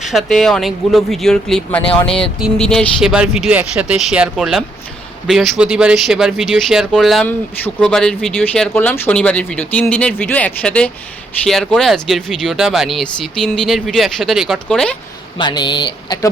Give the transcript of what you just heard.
একসাথে অনেকগুলো ভিডিওর ক্লিপ, মানে অনেক 3 দিনের সেবার ভিডিও একসাথে শেয়ার করলাম। বৃহস্পতিবারের সেবার ভিডিও শেয়ার করলাম, শুক্রবারের ভিডিও শেয়ার করলাম, শনিবারের ভিডিও, 3 দিনের ভিডিও একসাথে শেয়ার করে আজকের ভিডিওটা বানিয়েছি। 3 দিনের ভিডিও একসাথে রেকর্ড করে মানে একটা।